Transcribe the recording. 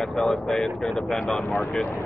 SLSA, it's going to depend on market.